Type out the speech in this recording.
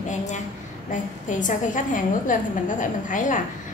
Em nha. Đây, thì sau khi khách hàng ngước lên thì mình có thể mình thấy là.